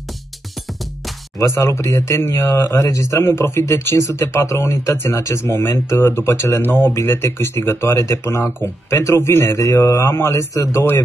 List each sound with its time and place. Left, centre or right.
1.4 s speech: left